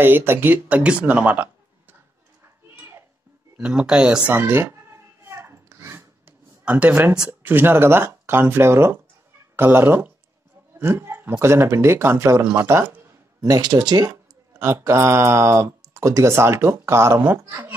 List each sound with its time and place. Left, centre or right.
0.0 s speech: right
3.5 s speech: centre
4.3 s a sound: right
6.6 s speech: centre; by 12.8 s right
13.4 s speech: right
14.6 s speech: right
17.2 s speech: right